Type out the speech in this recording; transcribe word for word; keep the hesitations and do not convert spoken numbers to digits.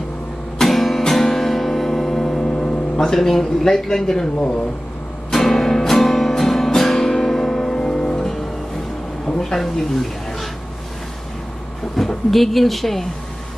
Mas yung light line ganun mo. Oh. Huwag mo siyang gigilan. Gigil siya eh.